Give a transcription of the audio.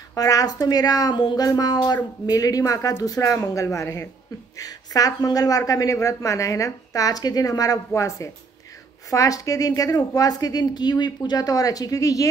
और आज तो मेरा मोंगल माँ और मेलड़ी माँ का दूसरा मंगलवार है। 7 मंगलवार का मैंने व्रत माना है ना, तो आज के दिन हमारा उपवास है। फास्ट के दिन कहते हैं ना, उपवास के दिन की हुई पूजा तो और अच्छी, क्योंकि ये